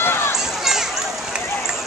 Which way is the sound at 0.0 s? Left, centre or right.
Left.